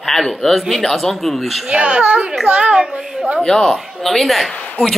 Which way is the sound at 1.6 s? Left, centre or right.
Right.